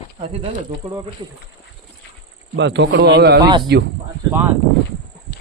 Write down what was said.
આથી દાદા ધોકડવા કેટલું? બસ ધોકડવા હવે આવી જ ગયું. 5.